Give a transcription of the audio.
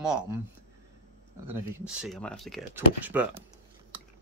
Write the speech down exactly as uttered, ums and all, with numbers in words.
On, I don't know if you can see, I might have to get a torch, but